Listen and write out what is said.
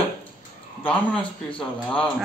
Domino's பீஸாலா?